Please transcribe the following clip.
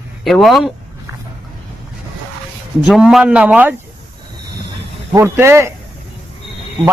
এবং জুম্মার নামাজ পড়তে।